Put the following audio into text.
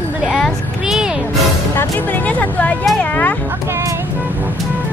Beli es krim. Tapi belinya satu aja ya. Oke.